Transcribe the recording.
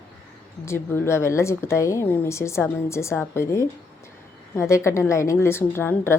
జిబ్బులు అవి చిక్కుతాయి. మేము మిషన్ సంబంధించిన షాప్ ఇది. అదే ఇక్కడ నేను లైనింగ్ తీసుకుంటున్నాను. డ్రెస్.